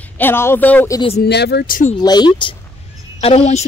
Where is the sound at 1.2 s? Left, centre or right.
Left.